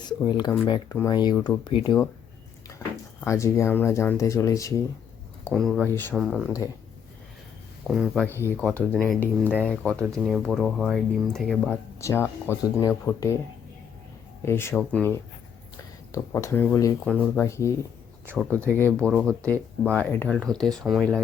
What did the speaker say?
Welcome back to my YouTube video. আজকে আমরা জানতে চলেছি কনুর পাখির সম্বন্ধে। কনুর পাখি কতদিনে ডিম দেয়, কতদিনে বড় হয়, ডিম থেকে বাচ্চা কতদিনে ফোটে, এইসব নিয়ে। তো প্রথমে বলি, কনুর পাখি ছোট থেকে বড় হতে বা অ্যাডাল্ট হতে সময় লাগে।